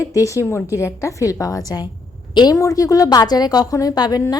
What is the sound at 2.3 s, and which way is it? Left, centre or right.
Speech, left.